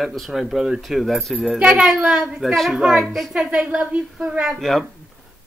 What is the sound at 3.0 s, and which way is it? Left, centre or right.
Speech, centre.